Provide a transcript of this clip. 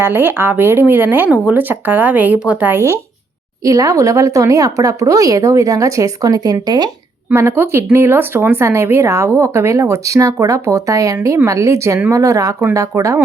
ఆ వేడి మీదనే నువ్వులు చక్కగా వేగిపోతాయి. ఇలా ఉలవలతోని అప్పుడప్పుడు ఏదో విధంగా చేసుకొని తింటే మనకు కిడ్నీలో స్టోన్స్ అనేవి రావు. ఒకవేళ వచ్చినా కూడా పోతాయండి. మళ్ళీ జన్మలో రాకుండా కూడా.